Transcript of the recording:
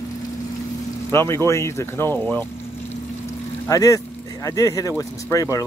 But I'm going to go ahead and use the canola oil. I did hit it with some spray butter.